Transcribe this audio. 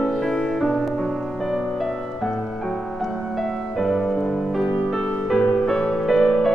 (no speech)